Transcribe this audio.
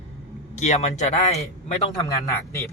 เกียร์มันจะได้ไม่ต้องทำงานหนักนี่